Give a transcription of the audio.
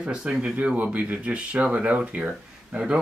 Safest thing to do will be to just shove it out here. Now don't